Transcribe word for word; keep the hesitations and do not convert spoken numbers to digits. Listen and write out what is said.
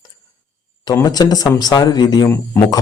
തൊമ്മച്ചന്റെ സംസാര രീതിയും മുഖ.